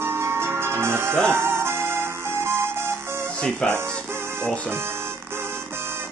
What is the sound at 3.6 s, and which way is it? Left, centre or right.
Speech, centre.